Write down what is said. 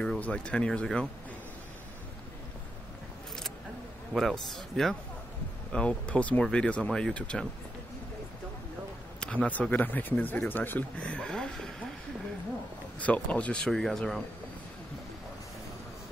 It was like 10 years ago. What else? Yeah, I'll post more videos on my YouTube channel. I'm not so good at making these videos actually. So I'll just show you guys around.